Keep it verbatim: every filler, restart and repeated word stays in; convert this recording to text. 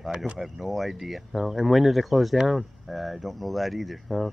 I don't have no idea. Oh, and when did it close down? I don't know that either. Oh.